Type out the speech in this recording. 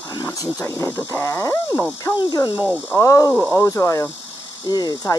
어머, 진짜 이래도 돼? 뭐 평균 뭐 어우 어우 좋아요. 예, 자.